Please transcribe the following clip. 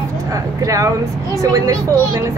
grounds. So when they fall, then it's